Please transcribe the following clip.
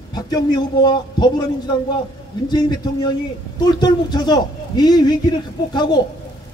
박경미 후보와 더불어민주당과 문재인 대통령이 똘똘 뭉쳐서 이 위기를 극복하고.